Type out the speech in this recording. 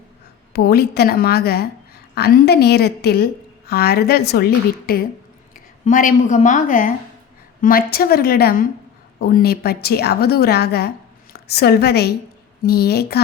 போலித்தனமாக அந்த நேரத்தில் ஆறுதல் சொல்லிவிட்டு மறைமுகமாக மற்றவர்களிடம் உன்னை பற்றி அவதூறாக சொல்வதை நீயே.